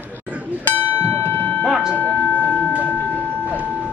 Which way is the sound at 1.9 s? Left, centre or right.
Left.